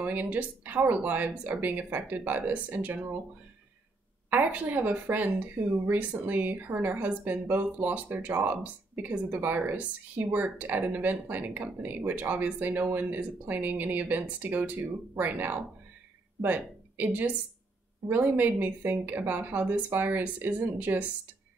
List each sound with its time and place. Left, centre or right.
0.0 s speech: right
4.3 s speech: right